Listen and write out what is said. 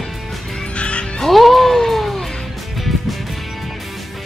Oh!